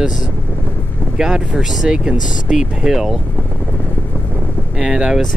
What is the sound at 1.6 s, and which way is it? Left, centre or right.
Speech, centre.